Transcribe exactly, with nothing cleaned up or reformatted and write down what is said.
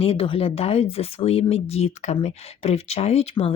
Доглядають за своїми дітками, привчають малих.